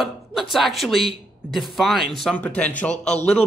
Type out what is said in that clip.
But let's actually define some potential a little